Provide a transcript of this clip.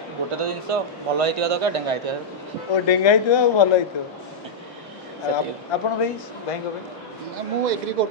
ଗୋଟେ ତ ଜିନିଷ, ଭଲ ହେଇଥିବା ଦରକାର, ଡେଙ୍ଗା ହେଇଥିବା ଦରକାର। ଓ, ଡେଙ୍ଗା ହେଇଥିବ ଆଉ ଭଲ ହେଇଥିବ। ଆଉ ଆପଣ ଭାଇ, ଭାଇଙ୍କ ପାଇଁ? ନା, ମୁଁ ଏଗ୍ରି।